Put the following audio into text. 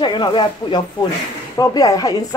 Check or not where I put your phone. Probably I hide inside.